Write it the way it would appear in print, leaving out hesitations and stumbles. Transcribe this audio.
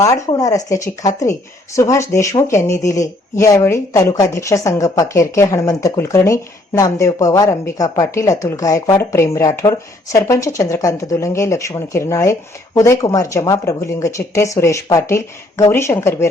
वाढ होणार असल्याची खात्री सुभाष देशमुख यांनी दिली. यावेळी तालुकाध्यक्ष संगप्पा केरके, हनुमंत कुलकर्णी, नामदेव पवार, अंबिका पाटील, अतुल गायकवाड, प्रेम राठोड, सरपंच चंद्रकांत दुलंगे, लक्ष्मण किरनाळे, उदयकुमार जमा, प्रभुलिंग चिट्टे, सुरेश पाटील, गौरीशंकर.